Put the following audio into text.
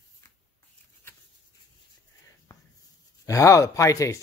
Oh, the pie tastes